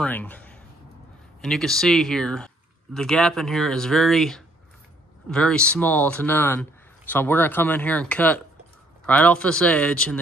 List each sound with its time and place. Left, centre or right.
0.0 s speech: centre